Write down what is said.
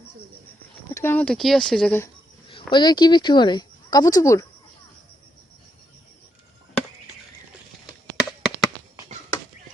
আটকার মতো কি আছে জায়গায়? ওই জায়গায় কি বিক্রি করে? কাপড় চোপড়।